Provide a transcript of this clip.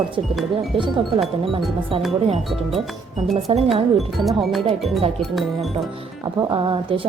കുറച്ചെടുത്തിട്ടുള്ളത്. അത്യാവശ്യം കുഴപ്പമില്ലാത്ത തന്നെ മന്തി മസാലയും കൂടെ ഞാൻ എടുത്തിട്ടുണ്ട്. മന്തി മസാല ഞാൻ വീട്ടിൽ തന്നെ ഹോം മെയ്ഡായിട്ട് ഉണ്ടാക്കിയിട്ടുണ്ടായിരുന്നു കേട്ടോ. അപ്പോൾ അത്യാവശ്യം.